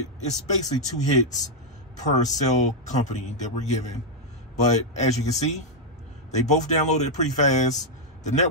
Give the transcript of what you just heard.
It's basically 2 hits per cell company that we're given. But as you can see, they both downloaded pretty fast. The